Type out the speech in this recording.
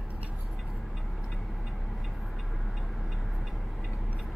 (no speech)